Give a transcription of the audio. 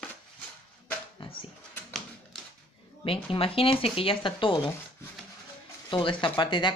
Así. ¿Ven? Imagínense que ya está todo. Toda esta parte de